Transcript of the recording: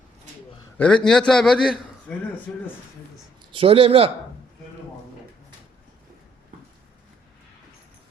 Evet Nihat abi hadi. Söyle söyle söyle. Söyle Emrah.